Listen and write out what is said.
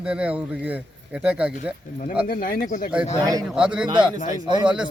ಅವರಿಗೆ ಅಟ್ಯಾಕ್ ಆಗಿದೆ. ಆಯ್ತಾ? ಆದ್ರಿಂದ ಅವರು ಅಲ್ಲೇ.